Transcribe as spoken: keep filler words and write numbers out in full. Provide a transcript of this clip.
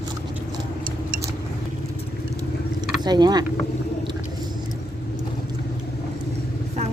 ใส่เนี่ย สั่ง